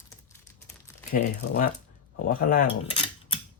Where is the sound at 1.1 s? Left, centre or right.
Left.